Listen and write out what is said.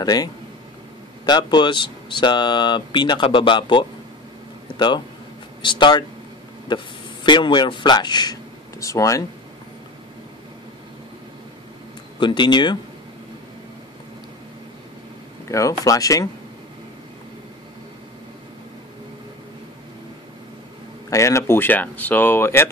Tapos, sa pinakababa po, ito, start the firmware flash. This one. Continue. Go, flashing. Ayan na po siya. So, eto.